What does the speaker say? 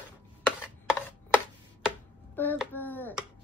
ブブ。